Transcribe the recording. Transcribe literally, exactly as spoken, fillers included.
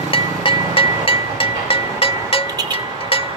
(no speech)